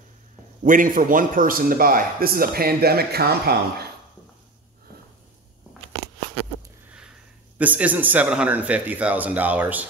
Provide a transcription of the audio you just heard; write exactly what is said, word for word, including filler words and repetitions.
Waiting for one person to buy. This is a pandemic compound. This isn't seven hundred fifty thousand dollars.